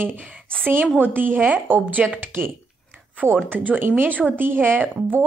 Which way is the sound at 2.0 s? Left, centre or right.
Centre.